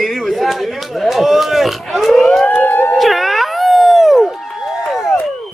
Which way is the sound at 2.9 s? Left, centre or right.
Centre.